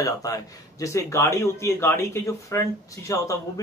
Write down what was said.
जाता है। जैसे गाड़ी होती है, गाड़ी के जो फ्रंट शीशा होता है वो भी।